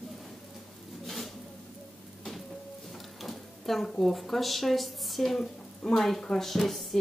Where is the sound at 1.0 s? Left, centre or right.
Centre.